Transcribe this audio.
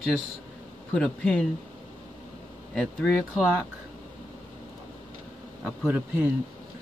Just put a pin at 3 o'clock. I put a pin.